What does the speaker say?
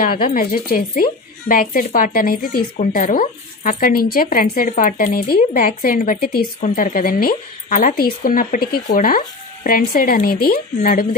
లాగా మెజర్ చేసి back side part అనేది తీసుకుంటారు. అక్కడి నుంచే front side part అనేది బ్యాక్ సైడ్ బట్టి తీసుకుంటారు కదండి. అలా తీసుకున్నప్పటికీ కూడా ఫ్రంట్ సైడ్ అనేది నడుము.